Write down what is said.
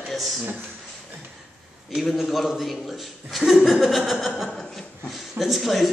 Yes. Even the God of the English. Let's close.